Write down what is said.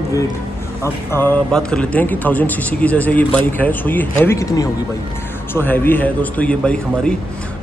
Wait अब बात कर लेते हैं कि 1000 सीसी की जैसे ये बाइक है, सो ये हैवी कितनी होगी bike. So heavy है दोस्तों ये बाइक हमारी।